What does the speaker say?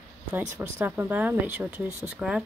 Thanks for stopping by. Make sure to subscribe.